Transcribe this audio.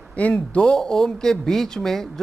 इन दो ओम के बीच में जो